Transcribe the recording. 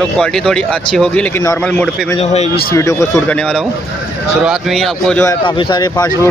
तो क्वालिटी थोड़ी अच्छी होगी, लेकिन नॉर्मल मोड पे मैं जो है इस वीडियो को शूट करने वाला हूँ। शुरुआत में ही आपको जो है काफ़ी सारे फास्ट फूड।